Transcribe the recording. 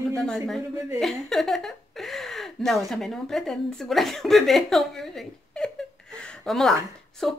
Gruda nós, né? Segura o bebê, né? Não, eu também não pretendo segurar meu bebê, não, viu, gente? Vamos lá.